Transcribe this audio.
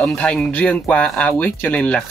Âm thanh riêng qua AUX cho nên là.